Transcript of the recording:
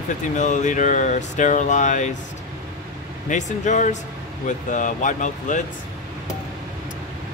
50 milliliter sterilized mason jars with wide mouth lids.